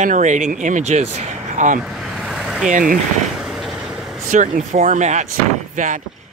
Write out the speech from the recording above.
Generating images in certain formats that